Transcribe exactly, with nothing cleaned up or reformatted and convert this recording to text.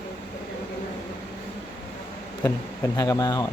เพิ่นเพิ่นหากะมาฮอด.